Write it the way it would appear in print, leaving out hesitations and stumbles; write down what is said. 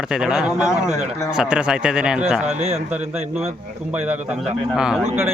ಮಾಡ್ತಾ ಇದ್ದಾಳ? ಮಾಡ್ತಾ ಇದ್ದಾಳೆ. ಸತ್ರ ಸಾಯ್ತಾ ಇದ್ದೇನೆ ಅಂತ. ಸಾಲಿ ಅಂತರಿಂದ ಇನ್ನೂ ತುಂಬಾ ಇದಾಗುತ್ತೆ ಅಂತ. ಅವ್ಳ ಕಡೆ.